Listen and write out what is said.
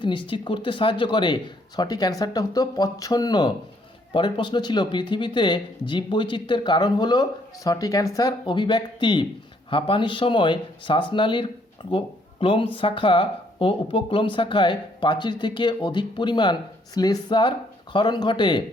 নিশ্চিত করতে সাহায্য করে। সঠিক অ্যান্সারটা হতো প্রচ্ছন্ন। পরের প্রশ্ন ছিল, পৃথিবীতে জীববৈচিত্র্যের কারণ হলো? সঠিক অ্যান্সার অভিব্যক্তি। হাঁপানির সময় শ্বাসনালীর ক্লোম শাখা ও উপক্লোম শাখায় প্রাচীর থেকে অধিক পরিমাণ শ্লেষ্মার ক্ষরণ ঘটে।